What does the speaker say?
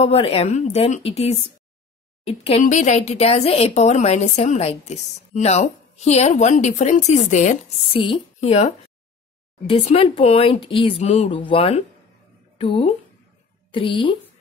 Power m, then it can be write it as a power minus m like this. Now here one difference is there. See here, decimal point is moved 1, 2, 3,